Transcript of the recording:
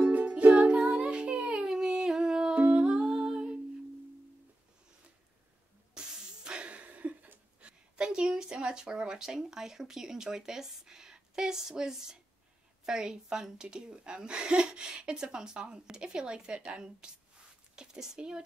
You're gonna hear me roar. Thank you so much for watching. I hope you enjoyed this. This was very fun to do. It's a fun song. And if you liked it, then just give this video a